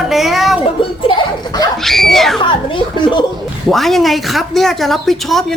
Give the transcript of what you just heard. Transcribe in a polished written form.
แล้ว อย่าเพิ่งแจ้งค่ะเนี่ยผ่านมานี่คุณลุง ว่ายังไงครับเนี่ยจะรับผิดชอบยัง